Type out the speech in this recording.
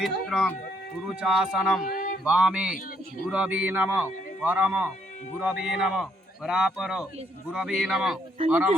পবিত্রং পুরুচাসনম বামে গুরবে নম পরম গুরবে নম পরাপর গুরবে নম পরম।